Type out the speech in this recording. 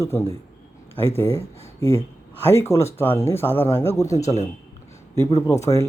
అయితే ఈ హై కొలెస్ట్రాల్ని సాధారణంగా గుర్తించలేము. Lipid profile.